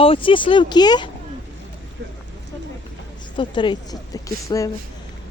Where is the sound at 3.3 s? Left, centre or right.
Centre.